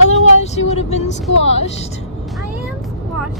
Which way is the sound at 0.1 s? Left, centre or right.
Centre.